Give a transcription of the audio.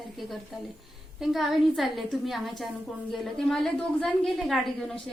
सारके करताले. तांकां हांवें विचारलें, तुमी हांगाच्यान कोण गेले? ते म्हणले दोग जाण गेले गाडी घेवन अशे.